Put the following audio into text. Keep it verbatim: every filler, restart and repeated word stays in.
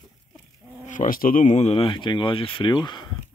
Faz todo mundo, né? Quem gosta de frio.